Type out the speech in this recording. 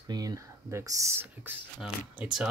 Screen, it's.